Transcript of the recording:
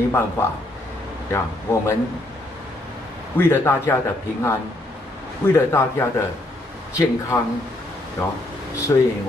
没办法呀，我们为了大家的平安，为了大家的健康，所以。